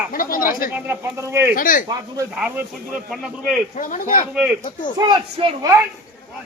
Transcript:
1500. 15, 15 रुपये, 5 रुपये, 10 रुपये, 25 रुपये, 50 रुपये, 16 रुपये, 1600 रुपये.